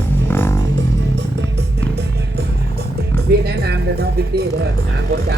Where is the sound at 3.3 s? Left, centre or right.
Right.